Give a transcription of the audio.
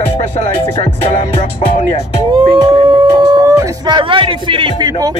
Specialized crack skull and broke bone, yeah. It's my riding CD, people.